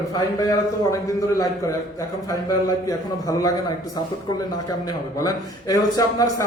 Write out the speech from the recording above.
ফাহিম ভাইয়ারা তো অনেকদিন ধরে লাইভ করে, এখন ফাহিম ভাইয়ার লাইভ কি এখনো ভালো লাগে না? একটু সাপোর্ট করলে না কেমনে হবে বলেন? এই হচ্ছে আপনার।